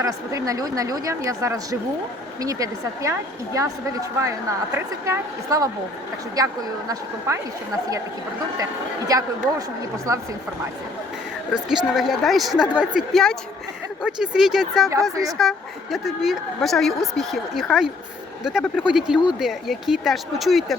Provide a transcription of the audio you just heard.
Зараз потрібна людям. Я зараз живу, мені 55, і я себе відчуваю на 35, і слава Богу. Так що дякую нашій компанії, що в нас є такі продукти, і дякую Богу, що мені послав цю інформацію. Розкішно виглядаєш на 25, очі світяться, Дякую. Посмішка. Я тобі бажаю успіхів, і хай до тебе приходять люди, які теж почують тебе.